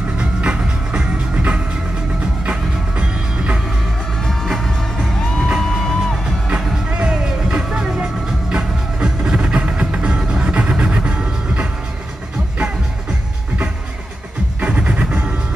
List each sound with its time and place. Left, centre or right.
0.2 s music: right
4.2 s music: centre
6.5 s music: right
14.6 s music: right